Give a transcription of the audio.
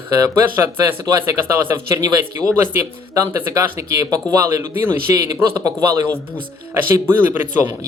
Перша — це ситуація, яка сталася в Чернівецькій області. Там ТЦКшники пакували людину, ще й не просто пакували його в бус, а ще й били при цьому.